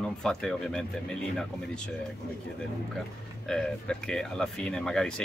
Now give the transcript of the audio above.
Non fate ovviamente melina, come chiede Luca, perché alla fine magari se